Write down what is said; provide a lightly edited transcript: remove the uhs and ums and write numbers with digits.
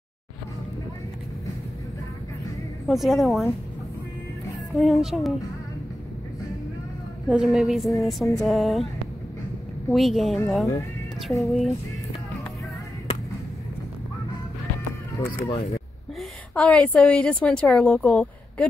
What's the other one? What do you want to show me? Those are movies, and this one's a Wii game, though. Yeah. It's for the Wii. Let's go buy it. All right, so we just went to our local